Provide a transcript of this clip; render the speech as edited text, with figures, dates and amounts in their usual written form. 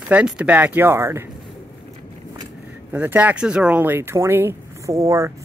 Fenced backyard. Now the taxes are only 24.